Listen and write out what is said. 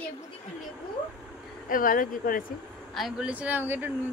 লেবু। এ বলো কি করেছি? আমি বলেছিলাম আমাকে একটু নুন।